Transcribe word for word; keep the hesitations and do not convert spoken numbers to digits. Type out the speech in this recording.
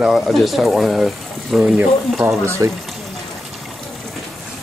I just don't want to ruin your privacy.